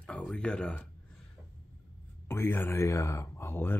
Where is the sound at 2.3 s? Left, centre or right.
Left.